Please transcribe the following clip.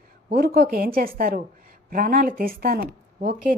ఊరుకోక ఏం చేస్తారు? ప్రాణాలు తీస్తాను. ఓకే.